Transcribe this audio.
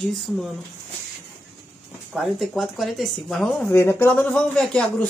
Disso, mano. 44, 45. Mas vamos ver, né? Pelo menos vamos ver aqui a.